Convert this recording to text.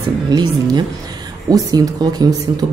Assim, lisinha. O cinto, coloquei um cinto.